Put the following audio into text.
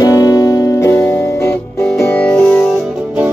(no speech)